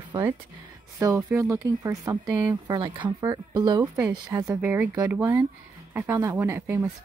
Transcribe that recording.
Foot. So if you're looking for something for like comfort, Blowfish has a very good one. I found that one at Famous.